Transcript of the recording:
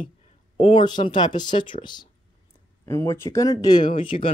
or some type of citrus. And what you're going to do is you're going